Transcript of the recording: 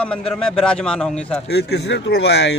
मंदिर में विराजमान होंगे सर। ये किसने तोड़वाया?